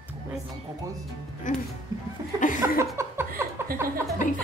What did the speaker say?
Mas é um cocôzinho. Bem.